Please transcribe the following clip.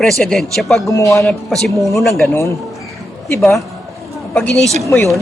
President, siya pag gumawa ng pasimuno ng ganon. Di ba? Pag inisip mo yun,